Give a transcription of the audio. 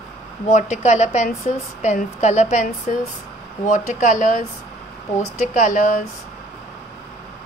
Watercolor pencils, color pencils, watercolors, poster colors.